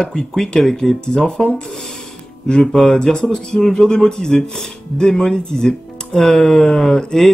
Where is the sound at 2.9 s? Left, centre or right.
Centre.